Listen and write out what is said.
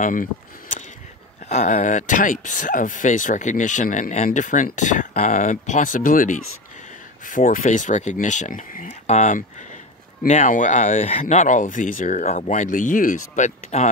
types of face recognition and different possibilities for face recognition. Now, not all of these are widely used, but